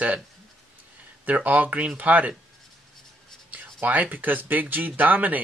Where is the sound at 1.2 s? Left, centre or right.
Right.